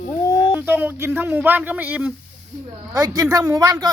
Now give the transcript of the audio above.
โอ้ ตรงกินทั้งหมู่บ้านก็ไม่อิ่ม เอ้ย กินทั้งหมู่บ้านก็